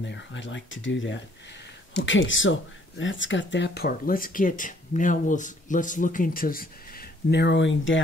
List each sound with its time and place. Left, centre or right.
0.0 s speech: left